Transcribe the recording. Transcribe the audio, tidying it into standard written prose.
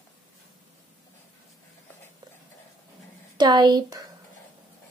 Type.